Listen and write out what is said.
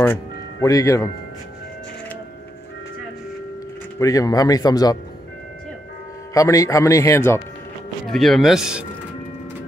What do you give him? 10. What do you give him? How many thumbs up? 2. How many hands up? Did you give him this?